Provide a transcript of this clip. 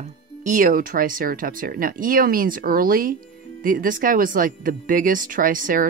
Eotriceratops here. Now, Eo means early. This guy was like the biggest Triceratops.